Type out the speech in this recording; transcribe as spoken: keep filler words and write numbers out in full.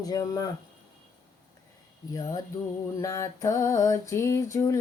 યદુનાથજી.